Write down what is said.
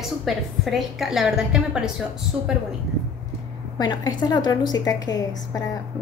Súper fresca, la verdad es que me pareció súper bonita. Bueno, esta es la otra blusita que es para